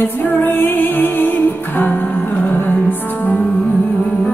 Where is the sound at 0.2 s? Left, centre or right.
Left.